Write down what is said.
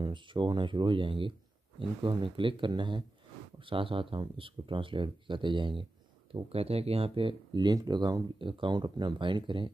Show होना शुरू हो जाएंगे। इनको हमें क्लिक करना है और साथ साथ हम इसको ट्रांसलेट भी करते जाएंगे। तो वो कहता है कि यहाँ पे लिंक्ड अकाउंट अपना बाइंड करें।